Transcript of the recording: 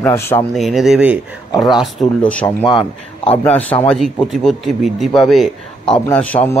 আপনার সামনে এনে দেবে রাজতুল্য সম্মান। আপনার সামাজিক প্রতিপত্তি বৃদ্ধি পাবে। আপনার সম্মান।